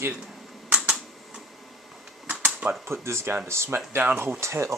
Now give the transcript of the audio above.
Get it. About to put this guy in the SmackDown Hotel.